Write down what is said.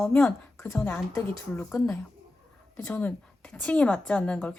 나오면 그 전에 안뜨기 둘로 끝나요. 근데 저는 대칭이 맞지 않는 걸.